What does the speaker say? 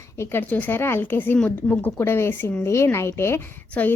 ఇక్కడ చూసారా, అలికేసి ముగ్గు కూడా వేసింది నైటే. సో.